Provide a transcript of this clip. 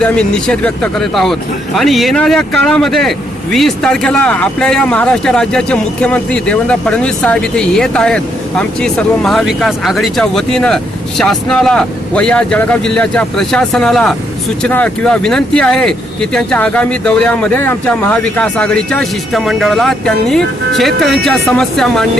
आम्ही निषेध व्यक्त करत आहोत. आणि येणाऱ्या काळामध्ये 20 तारखेला आपल्या या महाराष्ट्र राज्याचे मुख्यमंत्री देवेंद्र फडणवीस साहेब इथे येत आहेत. आमची सर्व महाविकास आघाडीच्या वतीनं शासनाला व या जळगाव जिल्ह्याच्या प्रशासनाला सूचना किंवा विनंती आहे की त्यांच्या आगामी दौऱ्यामध्ये आमच्या महाविकास आघाडीच्या शिष्टमंडळाला त्यांनी शेतकऱ्यांच्या समस्या मांडणे.